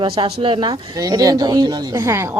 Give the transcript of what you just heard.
আসে, আসলে না, এটা কিন্তু হ্যাঁ।